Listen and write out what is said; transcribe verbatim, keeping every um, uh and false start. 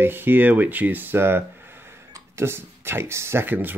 Here, which is uh, just takes seconds.